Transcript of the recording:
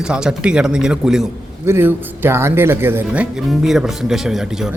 ചട്ടി കിടന്ന് ഇങ്ങനെ കുലുങ്ങും. ഇവർ സ്റ്റാൻഡിലൊക്കെ തരുന്നത് ഗംഭീര പ്രസൻറ്റേഷൻ ചട്ടിച്ചോറ്.